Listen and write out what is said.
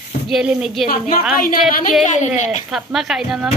Gelini gelini. Fatma Antep kaynananın gelini. Fatma kaynananın.